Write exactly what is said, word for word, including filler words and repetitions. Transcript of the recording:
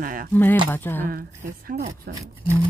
네, 맞아요. 응, 그래서 상관없어요. 음.